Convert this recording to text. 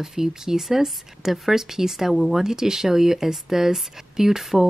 A few pieces. The first piece that we wanted to show you is this beautiful